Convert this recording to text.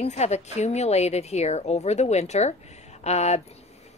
Things have accumulated here over the winter.